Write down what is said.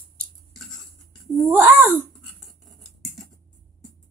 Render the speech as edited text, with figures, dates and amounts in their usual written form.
Wow.